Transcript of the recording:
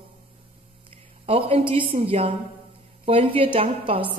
Auch in diesem Jahr wollen wir dankbar